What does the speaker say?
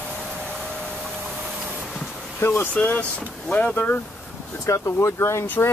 Hill assist, leather. It's got the wood grain trim.